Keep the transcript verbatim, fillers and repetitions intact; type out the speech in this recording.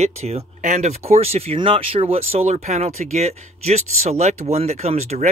Get to. And of course, if you're not sure what solar panel to get, just select one that comes directly.